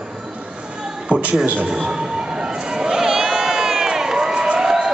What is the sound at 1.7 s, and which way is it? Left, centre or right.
Crowd, centre.